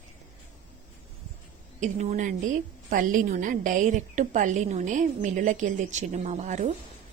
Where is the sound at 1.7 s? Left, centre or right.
Right.